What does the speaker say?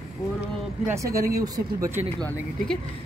और फिर ऐसे करेंगे, उससे फिर बच्चे निकला लेंगे, ठीक है।